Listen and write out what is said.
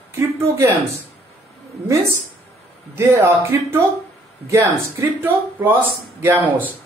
Cryptogams means they are cryptogams, crypto plus gamos.